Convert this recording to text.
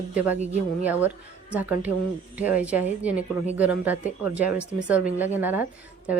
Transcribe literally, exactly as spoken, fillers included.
मध्यभागी घेऊन यावर झाकण ठेवून ठेवायचे आहे, जेणेकरून ही गरम राहते और ज्यावेळेस तुम्ही सर्विंगला घेणार आहात त्यावेळेस.